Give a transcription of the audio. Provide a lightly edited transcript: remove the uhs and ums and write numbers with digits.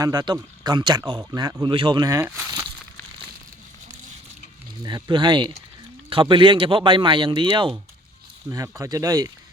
เราต้องกำจัดออกนะฮะคุณผู้ชมนะฮะ นี่นะครับเพื่อให้เขาไปเลี้ยงเฉพาะใบใหม่อย่างเดียว นะครับ เขาจะได้